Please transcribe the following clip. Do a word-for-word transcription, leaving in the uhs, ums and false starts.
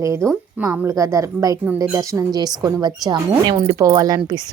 లేదు, మామూలుగా దర్ బయట నుండే దర్శనం చేసుకొని వచ్చాము. ఉండిపోవాలనిపిస్తుంది.